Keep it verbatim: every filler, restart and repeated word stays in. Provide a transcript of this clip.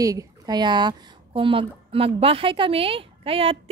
Kaya kung mag, magbahay kami, kaya.